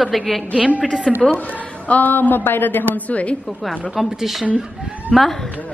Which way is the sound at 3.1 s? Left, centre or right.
Left.